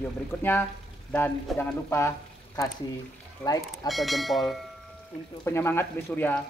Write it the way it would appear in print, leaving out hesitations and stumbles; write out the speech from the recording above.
Berikutnya, dan jangan lupa kasih like atau jempol untuk penyemangat Beli Surya.